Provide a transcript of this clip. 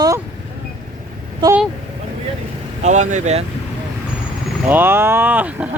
Oh. To. Ah, one way ba yan? Oh!